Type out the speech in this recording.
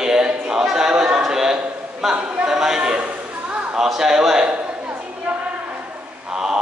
点，好，下一位同学，慢，再慢一点。好，下一位。好。